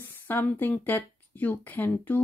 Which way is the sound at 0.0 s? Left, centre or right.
Left.